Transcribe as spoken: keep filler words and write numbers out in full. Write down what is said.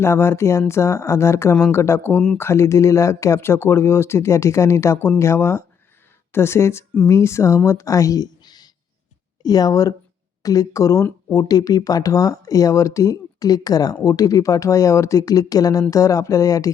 लाभार्थी यांचा आधार क्रमांक टाकून खाली दिलेला कॅप्चा कोड व्यवस्थित या ठिकाणी टाकून घ्यावा. तसेच मी सहमत आहे यावर क्लिक करून O T P पाठवा यावरती क्लिक करा. O T P पाठवा यावरती क्लिक केल्यानंतर आपल्याला या ठिकाणी.